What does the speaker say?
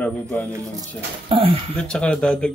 Bababa na lang siya. Hindi, tsaka.